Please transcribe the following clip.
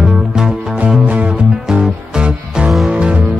(no speech)